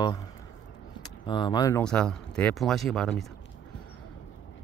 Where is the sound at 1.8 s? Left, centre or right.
Centre.